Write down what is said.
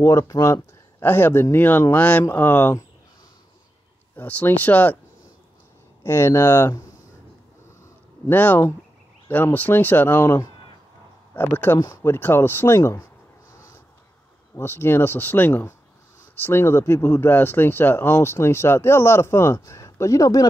Waterfront. I have the neon lime slingshot, and now that I'm a slingshot owner, I become what they call a slinger. Once again, that's a slinger. Slingers are people who drive slingshot, own slingshot. They're a lot of fun. But you know, being a